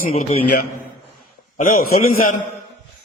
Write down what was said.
கொடுத்தீங்க. ஹலோ, சொல்லுங்க சார்.